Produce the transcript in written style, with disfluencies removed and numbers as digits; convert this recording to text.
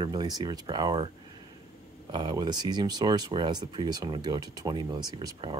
millisieverts per hour with a cesium source, whereas the previous one would go to 20 millisieverts per hour.